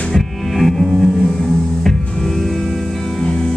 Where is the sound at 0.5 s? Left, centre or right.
Centre.